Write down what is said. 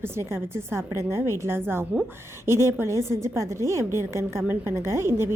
பூசணிக்காய் வச்சு சாப்பிடுங்க, வெயிட் லாஸ் ஆகும். இதே போலயே செஞ்சு பார்த்துட்டு எப்படி இருக்குன்னு கமெண்ட் பண்ணுங்கள். இந்த.